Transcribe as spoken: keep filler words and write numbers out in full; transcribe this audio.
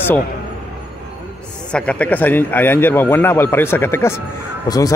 Zacatecas, allá en Yerbabuena, Valparaíso, Zacatecas. Pues un